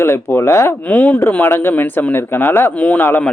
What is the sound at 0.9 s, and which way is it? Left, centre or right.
Speech, centre.